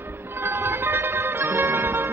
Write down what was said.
(no speech)